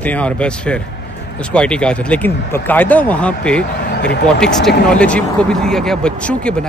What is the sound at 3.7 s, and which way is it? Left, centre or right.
Vehicle, left.